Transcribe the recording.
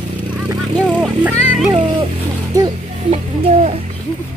Maju, maju, maju, maju.